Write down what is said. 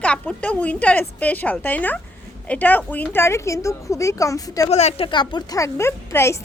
কাপড়টা winter special, তাই না? এটা উইন্টারে কিন্তু খুবই কমফোর্টেবল একটা কাপড় থাকবে। প্রাইস।